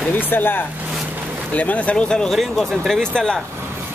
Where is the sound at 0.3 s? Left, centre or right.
Left.